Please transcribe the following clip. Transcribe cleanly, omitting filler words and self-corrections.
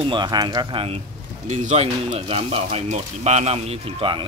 Mở hàng các hàng liên doanh nhưng mà dám bảo hành 1 đến 3 năm, nhưng thỉnh thoảng.